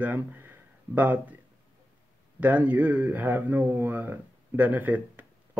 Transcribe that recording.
Them, but then you have no benefit.